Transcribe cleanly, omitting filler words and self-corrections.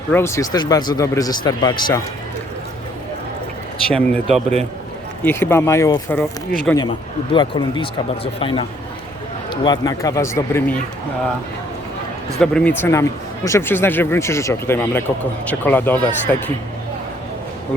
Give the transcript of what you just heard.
Roast jest też bardzo dobry ze Starbucksa. Ciemny, dobry. I chyba mają oferować, już go nie ma. Była kolumbijska, bardzo fajna, ładna kawa z dobrymi cenami. Muszę przyznać, że w gruncie rzeczy, o, tutaj mam mleko czekoladowe, steki.